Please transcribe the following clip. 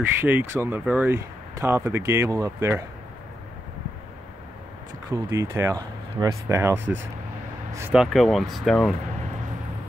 Shakes on the very top of the gable up there. It's a cool detail. The rest of the house is stucco on stone.